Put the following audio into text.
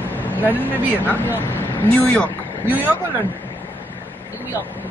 London में भी है ना? न्यूयॉर्क, न्यूयॉर्क और लंदन? New York.